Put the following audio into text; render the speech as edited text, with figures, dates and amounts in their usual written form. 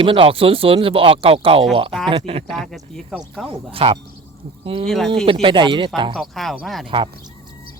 มันออก00จะบ่ออกเก่าๆบ่ ตาตีตากะตีเก้าเก้าบาท ครับ นี่ล่ะที่ เป็นไปได้เด้ตา ฝันข้าวๆมาเนี่ย ครับ